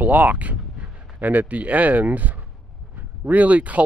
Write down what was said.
block, and at the end, really